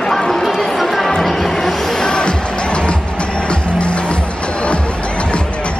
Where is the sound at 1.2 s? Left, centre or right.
Centre.